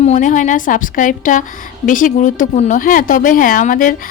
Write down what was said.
মনে হয় না সাবস্ক্রাইবটা বেশি গুরুত্বপূর্ণ। হ্যাঁ, তবে হ্যাঁ, আমাদের।